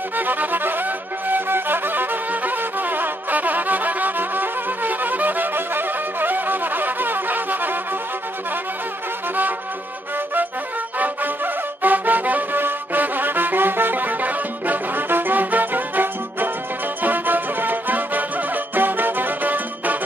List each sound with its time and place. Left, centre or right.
0.2 s music: right
11.0 s music: right